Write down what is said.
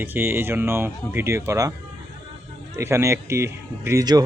দেখি এই জন্য ভিডিও করা। এখানে একটি ব্রিজও।